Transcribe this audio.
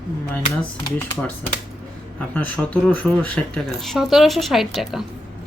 Minus 20%, আপনার 1760 টাকা। 1760 টাকা।